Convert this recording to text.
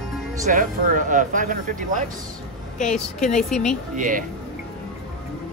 Set up for 550 likes. Okay, can they see me? Yeah.